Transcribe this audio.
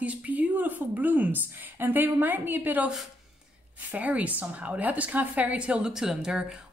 These beautiful blooms, and they remind me a bit of fairies somehow. They have this kind of fairy tale look to them. They're